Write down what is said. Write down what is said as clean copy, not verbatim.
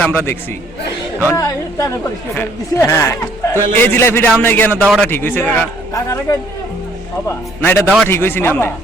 আমরা দেখছি। হ্যাঁ, তো এই জিলাপিটা আপনি কেন দেওয়াটা ঠিক হয়েছে কাকা? না, এটা দেওয়া ঠিক হয়েছে না আপনি?